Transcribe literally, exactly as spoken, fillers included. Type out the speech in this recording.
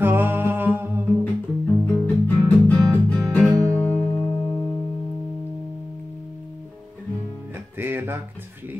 Ta. Ett elakt fli.